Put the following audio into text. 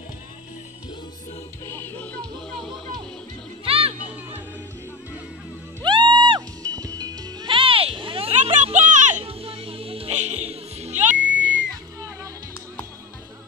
Woo! Hey! Ram ram ball!